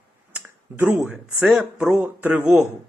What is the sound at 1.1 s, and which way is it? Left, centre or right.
Speech, right.